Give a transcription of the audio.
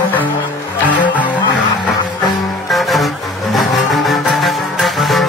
(no speech)